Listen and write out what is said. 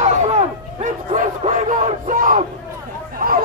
It's Kris Kringle himself!